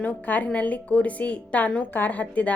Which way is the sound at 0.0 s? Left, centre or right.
Left.